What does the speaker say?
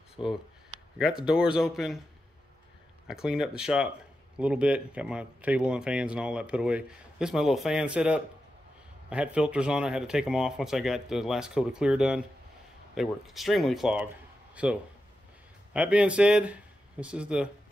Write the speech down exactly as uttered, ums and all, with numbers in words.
So I got the doors open. I cleaned up the shop a little bit, got my table and fans and all that put away. This is my little fan setup. I had filters on. I had to take them off once I got the last coat of clear done. They were extremely clogged. So that being said, this is the